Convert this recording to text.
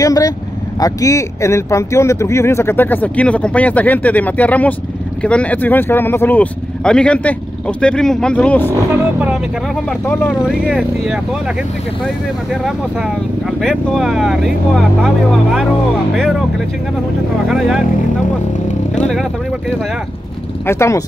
Aquí en el Panteón de Trujillo, Fresnillo, Zacatecas. Aquí nos acompaña esta gente de Matías Ramos, que están estos viejones que van a mandar saludos. A mi gente, a usted, primo, manda saludos. Un saludo para mi carnal Juan Bartolo Rodríguez y a toda la gente que está ahí de Matías Ramos, al Beto, a Rigo, a Tavio, a Varo, a Pedro, que le echen ganas mucho a trabajar allá, que aquí estamos echándole ganas también igual que ellos allá. Ahí estamos.